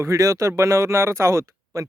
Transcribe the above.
Video तर बनवणारच आहोत, पण.